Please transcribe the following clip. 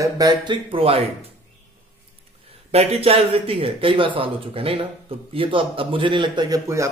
Battery provide, battery charge देती है, कई बार सवाल हो चुका है, नहीं ना? तो ये तो अब मुझे नहीं लगता कि अब कोई।